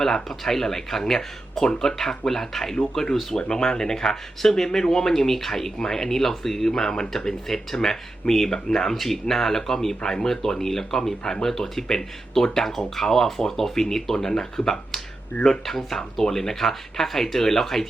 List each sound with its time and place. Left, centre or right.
0.0 s speech: centre
11.2 s speech: left
11.4 s speech: centre